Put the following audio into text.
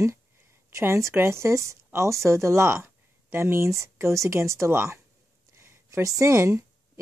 Transgresseth also the law. That means goes against the law. For sin